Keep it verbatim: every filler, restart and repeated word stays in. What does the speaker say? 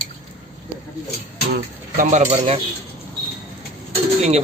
ம் சாம்பாரை பாருங்கள். இட்லி இங்கே.